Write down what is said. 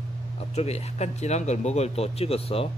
앞쪽에 약간 진한 걸 먹을 또 찍어서.